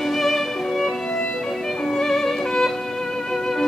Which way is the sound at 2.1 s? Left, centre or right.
Centre.